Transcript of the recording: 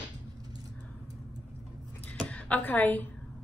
Okay.